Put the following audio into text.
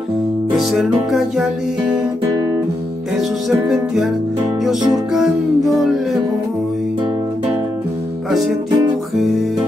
Es el Ucayali, en su serpentear, yo surcando le voy hacia ti, mujer.